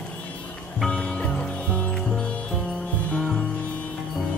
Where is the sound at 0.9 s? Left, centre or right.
Left.